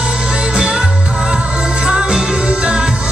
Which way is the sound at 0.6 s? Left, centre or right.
Centre.